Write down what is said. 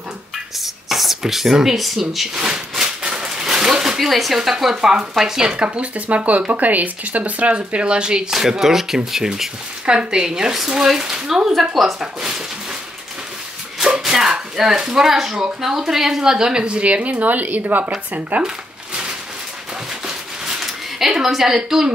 С апельсином? С апельсинчиком. Вот купила я себе вот такой пакет капусты с морковью по-корейски, чтобы сразу переложить. Это тоже кимчи или что? Контейнер свой. Ну, закос такой, типа. Так, творожок на утро я взяла «Домик в деревне» 0,2%. Это мы взяли тунец.